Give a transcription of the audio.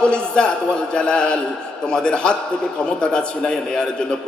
ইজ্জাত ওয়াল জালাল তোমাদের হাত থেকে ক্ষমতাটা ছিনাইয়ে নেয়ার জন্য।